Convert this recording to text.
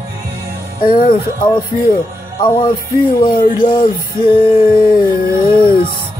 And I want to feel what love is.